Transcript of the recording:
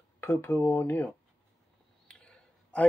poo-poo on you. I